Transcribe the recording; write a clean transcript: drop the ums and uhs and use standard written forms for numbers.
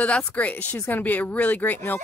So that's great. She's going to be a really great milk.